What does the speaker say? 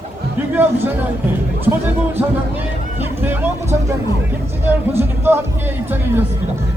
유규하 구청장님, 조재구 구청장님, 김대원 구청장님, 김진열 군수님도 함께 입장해 주셨습니다.